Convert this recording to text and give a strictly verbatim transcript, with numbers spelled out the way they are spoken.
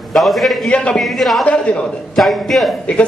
දවසකට කීයක් අපි මේ විදිහට ආධාර දෙනවද? චෛත්‍ය එක.